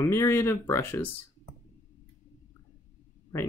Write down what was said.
A myriad of brushes. Right